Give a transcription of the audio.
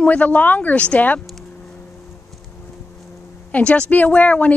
With a longer step, and just be aware when